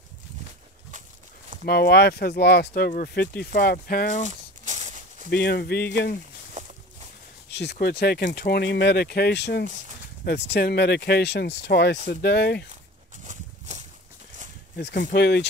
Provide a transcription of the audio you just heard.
My wife has lost over 55 pounds being vegan. She's quit taking 20 medications. That's 10 medications twice a day. It's completely